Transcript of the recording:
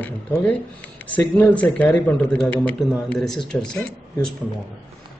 Okay, சிக்னல்ஸை carry பண்ணுறதுக்காக மட்டும்தான் இந்த ரெசிஸ்டர்ஸை யூஸ் பண்ணுவாங்க.